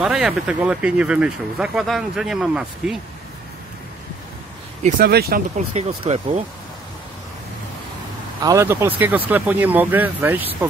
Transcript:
Bareja by tego lepiej nie wymyślił. Zakładając, że nie mam maski i chcę wejść tam do polskiego sklepu, ale do polskiego sklepu nie mogę wejść z